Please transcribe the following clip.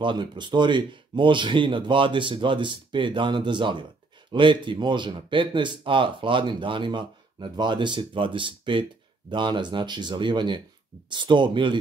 Hladnoj prostoriji može i na 20-25 dana da zalivate. Leti može na 15, a hladnim danima na 20-25 dana, znači zalivanje 100 ml.